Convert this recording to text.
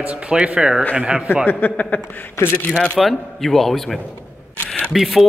Play fair and have fun. Because if you have fun, you will always win. Before